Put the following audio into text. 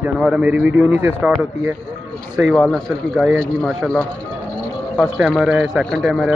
जानवर है। मेरी वीडियो इन्हीं से स्टार्ट होती है। साहीवाल नस्ल की गाय है जी माशाल्लाह। फर्स्ट टाइमर है, सेकंड टाइमर है।